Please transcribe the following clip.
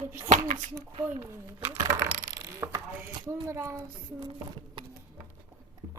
Bebeklerin içine koymuyoruz. Şunları aslında.